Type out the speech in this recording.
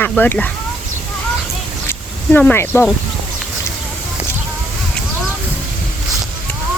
เบิดล่ะ หน่อไม้ป่อง